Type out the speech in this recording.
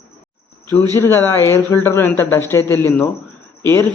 చూసిరు కదా ఎయిర్ ఫిల్టర్లో ఎంత డస్ట్ అయితే వెళ్ళిందో. ఎయిర్.